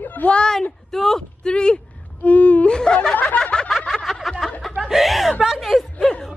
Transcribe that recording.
1, 2, 3. Practice.